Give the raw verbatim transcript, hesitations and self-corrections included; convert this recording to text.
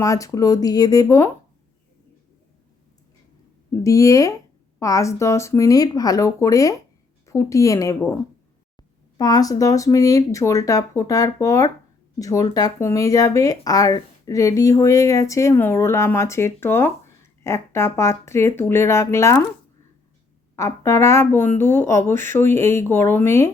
মাছগুলো দিয়ে দেব। দিয়ে পাঁচ দশ মিনিট ভালো করে ফুটিয়ে নেব। পাঁচ দশ মিনিট ঝোলটা ফোটার পর ঝোলটা কমে যাবে আর রেডি হয়ে গেছে মৌরলা মাছের টক। একটা পাত্রে তুলে রাখলাম। আপনারা বন্ধু অবশ্যই এই গরমে।